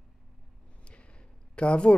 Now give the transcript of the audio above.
כעבור.